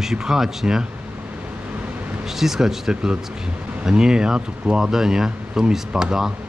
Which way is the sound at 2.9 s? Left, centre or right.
Right.